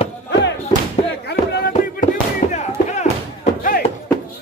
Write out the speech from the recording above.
ஏய், கருப்பு இப்படி. ஏய்.